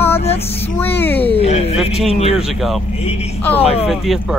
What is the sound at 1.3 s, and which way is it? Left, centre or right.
Speech, centre.